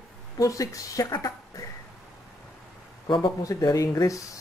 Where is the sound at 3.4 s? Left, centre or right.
Left.